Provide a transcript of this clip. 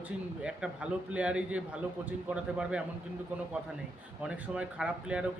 একটা ভালো প্লেয়ারই যে ভালো কোচিং করাতে পারবে এমন কিন্তু কোনো কথা নেই। অনেক সময় খারাপ প্লেয়ারও।